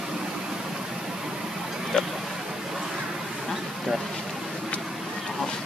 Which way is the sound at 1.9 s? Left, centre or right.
Centre.